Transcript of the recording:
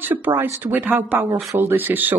Surprised with how powerful this is so.